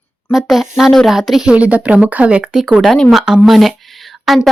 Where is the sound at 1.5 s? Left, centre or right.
Right.